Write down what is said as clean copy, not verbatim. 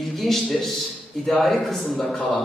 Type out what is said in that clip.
İlginçtir, idari kısımda kalan